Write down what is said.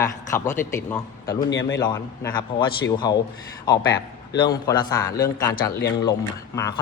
ขับรถติดๆเนาะแต่รุ่นนี้ไม่ร้อนนะครับ เพราะว่าชิลเขาออกแบบเรื่องพลศาสตร์เรื่องการจัดเรียงลมมา